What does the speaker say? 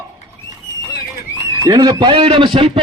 எனது பயனிடம் செல்போன்.